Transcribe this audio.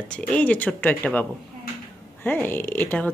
এই যে ছোট্ট একটা বাবু, হ্যাঁ, এটা।